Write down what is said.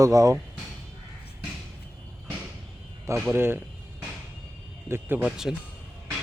গাঁও। তারপরে দেখতে পাচ্ছেন।